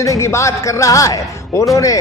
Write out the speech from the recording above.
की बात कर रहा है। उन्होंने।